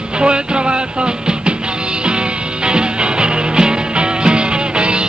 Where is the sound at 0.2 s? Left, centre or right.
Right.